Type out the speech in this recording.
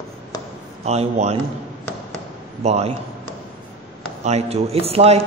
I1 by I2. It's like